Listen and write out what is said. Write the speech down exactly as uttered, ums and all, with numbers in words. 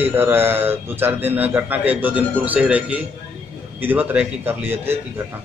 इधर दो चार दिन घटना के एक दो दिन पूर्व से ही रेकी विधिवत रेकी कर लिए थे कि घटना।